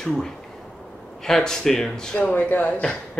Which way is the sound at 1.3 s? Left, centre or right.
Centre.